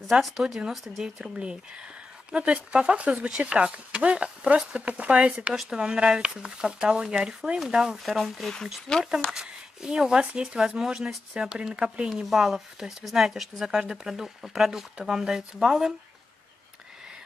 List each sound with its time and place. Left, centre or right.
0.1 s speech: centre
1.2 s speech: centre
8.9 s speech: centre
9.3 s speech: centre
11.3 s speech: centre
12.1 s speech: centre